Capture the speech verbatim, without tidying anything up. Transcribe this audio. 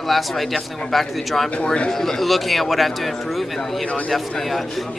Last fight, I definitely went back to the drawing board, looking at what I have to improve, and you know, definitely, uh, you